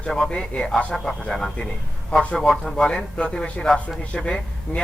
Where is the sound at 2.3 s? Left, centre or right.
Centre.